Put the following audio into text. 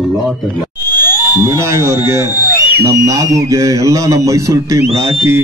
Lot. Vinayak ಅವ್ರಿಗೆ, ನಮ್ಮ ನಾಗುಗೆ, ಎಲ್ಲ ನಮ್ಮ ಮೈಸೂರು ಟೀಮ್ ರಾಖಿ.